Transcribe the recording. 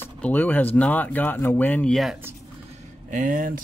Blue has not gotten a win yet. And